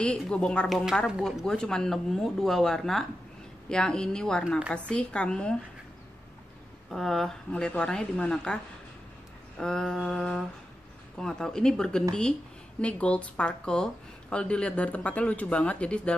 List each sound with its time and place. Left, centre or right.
0.0 s speech: centre
4.5 s a woman's voice: centre
4.7 s speech: centre
6.9 s speech: centre
9.6 s speech: centre